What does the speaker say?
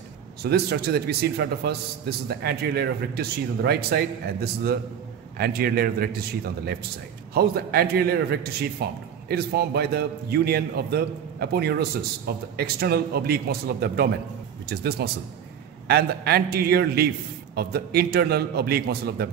So this structure that we see in front of us, this is the anterior layer of rectus sheath on the right side, and this is the anterior layer of the rectus sheath on the left side. How is the anterior layer of rectus sheath formed? It is formed by the union of the aponeurosis of the external oblique muscle of the abdomen, which is this muscle, and the anterior leaf of the internal oblique muscle of the abdomen.